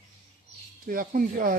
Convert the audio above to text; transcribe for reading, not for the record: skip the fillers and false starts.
তো এখন।